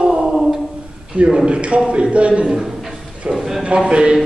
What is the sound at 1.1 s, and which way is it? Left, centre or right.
A man's voice, right.